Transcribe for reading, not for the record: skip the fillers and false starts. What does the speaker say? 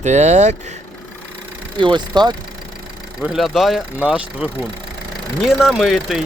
Так. І ось так виглядає наш двигун. Ні намитий.